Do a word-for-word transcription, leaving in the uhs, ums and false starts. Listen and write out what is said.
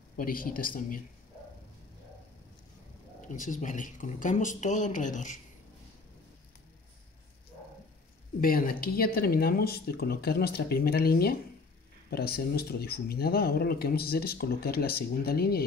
Parejitas también. Entonces, vale, colocamos todo alrededor. Vean, aquí ya terminamos de colocar nuestra primera línea para hacer nuestro difuminado. Ahora lo que vamos a hacer es colocar la segunda línea.